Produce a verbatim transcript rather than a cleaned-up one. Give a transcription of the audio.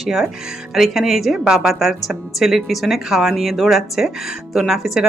হয়। আর এখানে এই যে বাবা তার ছেলের পিছনে খাওয়া নিয়ে দৌড়াচ্ছে। তো নাফিসের।